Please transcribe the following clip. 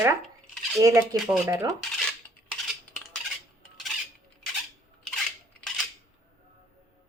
ಏಲಕ್ಕಿ ಪೌಡರು.